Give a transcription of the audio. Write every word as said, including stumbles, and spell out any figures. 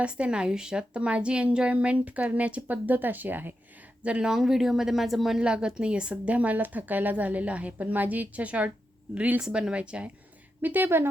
असते ना आयुष्यात, तर माझी एन्जॉयमेंट करण्याची पद्धत अशी आहे. जर लाँग व्हिडिओमध्ये माझं मन लागत नाही आहे, सध्या मला थकायला झालेलं आहे, पण माझी इच्छा शॉर्ट रील्स बनवायची आहे, मी ते बनव.